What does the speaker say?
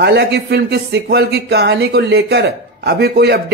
हालांकि फिल्म के सीक्वल की कहानी को लेकर अभी कोई अपडेट।